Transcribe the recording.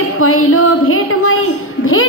पहिलो भेटमै भेट।